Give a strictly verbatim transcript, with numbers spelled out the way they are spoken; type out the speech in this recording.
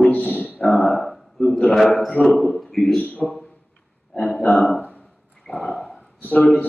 Which uh, we would like to prove to be useful. And um, uh, so it's.